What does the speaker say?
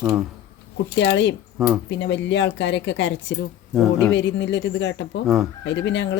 കുട്ടികളെയും പിന്നെ വലിയ ആൾക്കാരൊക്കെ കരച്ചിലും ഓടി വരുന്നില്ലൊരിത് കേട്ടപ്പോൾ അതിൽ പിന്നെ ഞങ്ങൾ.